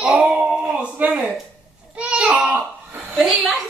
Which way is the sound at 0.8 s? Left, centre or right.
Right.